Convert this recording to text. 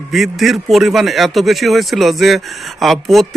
বৃদ্ধির পরিমাণ এত বেশি হয়েছিল যে প্রতি